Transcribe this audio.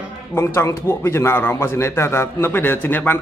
បងចង់ធ្វក់ពីចំណាប់អារម្មណ៍របស់ស៊ីណេត តែនៅពេលដែលស៊ីណេតបាន